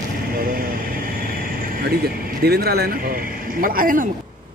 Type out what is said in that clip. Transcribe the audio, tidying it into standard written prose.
हा, ठीक आहे. देवेंद्र आलाय ना? मला आहे ना मग.